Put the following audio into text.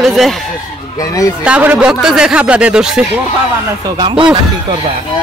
যে তারপরে ভক্ত যে খাবলা দিয়ে ধরছে।